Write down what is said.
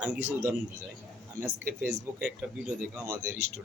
আমি কিছু উদাহরণ বুঝাই। আমি আজকে ফেসবুকে একটা ভিডিও দেখলাম আমাদের।